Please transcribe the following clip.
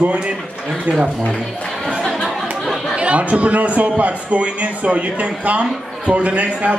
Going in. Let me get up, Marty. Entrepreneur Soapbox going in, so you can come for the next half.